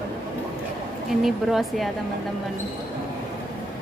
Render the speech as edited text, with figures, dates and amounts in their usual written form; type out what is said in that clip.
Ini bros ya teman-teman.